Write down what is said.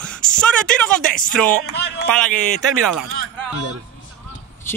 Sorrentino col destro, palla che termina al lato.